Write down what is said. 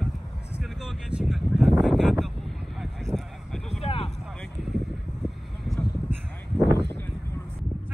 This is gonna go against you guys. I got the whole. I know what I'm doing. Thank you. All right. You guys.